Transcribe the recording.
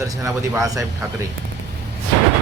Senapati Balasaheb Thackeray.